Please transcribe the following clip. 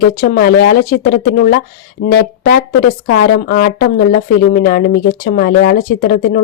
മികച്ച മലയാള ചിത്രത്തിനുള്ള നെറ്റ്പാക് പുരസ്കാരം ആട്ടം എന്നുള്ള ഫിലിമിനാണ്. മികച്ച മലയാള ചിത്രത്തിനുള്ള.